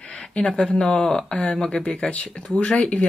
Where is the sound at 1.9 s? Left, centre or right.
Left.